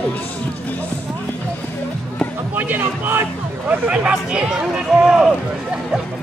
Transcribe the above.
A pojď jenom, pojď! Pojď, Basti!